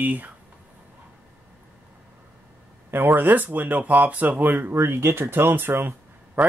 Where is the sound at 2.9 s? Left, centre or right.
Right.